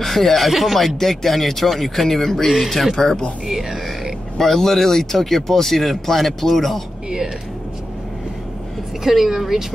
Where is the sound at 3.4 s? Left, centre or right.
Centre.